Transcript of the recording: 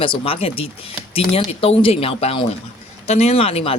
ဆိုမာခင်ဒီညနေ3ချိန်မြောက်ပန်းဝင်မှာတနင်္လာနေ့မှာ။